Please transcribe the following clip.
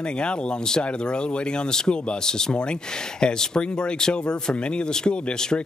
Out alongside of the road waiting on the school bus this morning as spring break's over for many of the school districts.